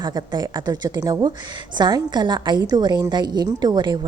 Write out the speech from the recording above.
ಆಗುತ್ತೆ. ಅದ್ರ ಜೊತೆ ನಾವು ಸಾಯಂಕಾಲ 5:30ರಿಂದ 8:30.